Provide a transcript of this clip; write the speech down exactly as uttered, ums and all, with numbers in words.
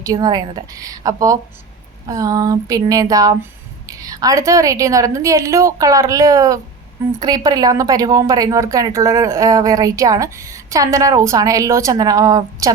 എന്ന് പറയുന്നത്. അപ്പോൾ പിന്നെ ഇതാ അടുത്ത വെറൈറ്റി എന്ന് പറയുന്നത് യെല്ലോ കളറിൽ ക്രീപ്പർ ഇല്ലാന്ന് പരിഭവം പറയുന്നവർക്ക് വേണ്ടിയിട്ടുള്ളൊരു വെറൈറ്റിയാണ്. ചന്ദന റോസാണ്, യെല്ലോ ചന്ദന.